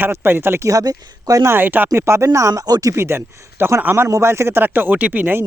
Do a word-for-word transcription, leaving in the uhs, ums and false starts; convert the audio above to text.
ফেরত পাইনি, তাহলে কী হবে? কয় না, এটা আপনি পাবেন না, ওটিপি দেন। তখন আমার মোবাইল থেকে তারা একটা ওটিপি নেয়।